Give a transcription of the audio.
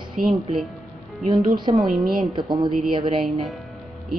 Simple y un dulce movimiento, como diría Breiner. Y